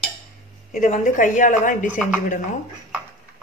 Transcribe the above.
இதை வந்து கையால் தான் இப்படி செஞ்சு விடணும்.